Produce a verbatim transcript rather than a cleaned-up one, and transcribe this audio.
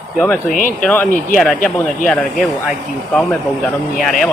ပြောမယ်ဆိုရင်ကျွန်တော်အမြင်ကြည့်ရတာကြက်ပုံစံကြည့်ရတာတကယ်ကို I Q ကောင်းမဲ့ပုံစံတော့မြင်ရတယ်ပေါ့။